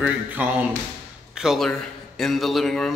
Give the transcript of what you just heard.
Very calm color in the living room.